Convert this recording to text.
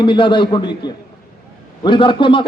ഇല്ലാതായിക്കൊണ്ടിരിക്കുക. ഒരു തർക്കവും.